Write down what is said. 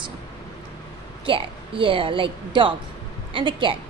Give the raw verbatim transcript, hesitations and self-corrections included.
Cat, yeah, like dog and the cat.